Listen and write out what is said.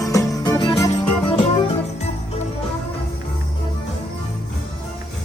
(no speech)